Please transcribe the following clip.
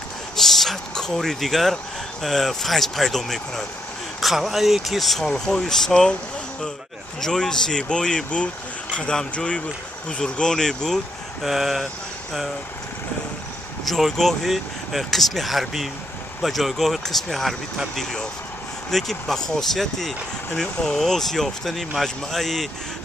100 кори дигар файз пайдо мекунад. Қалъае ки солҳои сол ҷои зебое буд, қадамҷои бузургоне буд, ҷойгоҳи қисми ҳарбӣ ба ҷойгоҳи қисми ҳарбӣ табдил ёфт. Лекин ба хосияти ҳамин оғоз ёфтани маҷмӯаи.